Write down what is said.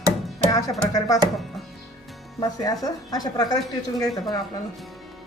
आणि अशा प्रकारे बस फक्त बस हे असं अशा प्रकारे टिचून घ्यायचं बघा आपल्याला.